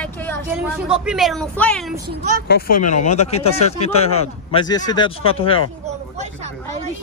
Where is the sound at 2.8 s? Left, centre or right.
Left.